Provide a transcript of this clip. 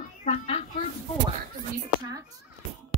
Backwards 4, because when you subtract.